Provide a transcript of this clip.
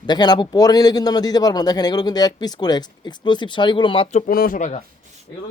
দেখেন আপু, পরে নিলে কিন্তু আমরা দিতে পারবো না। দেখেন এগুলো কিন্তু এক পিস করে এক্সক্লুসিভ শাড়িগুলো মাত্র 1500 টাকা। এগুলো।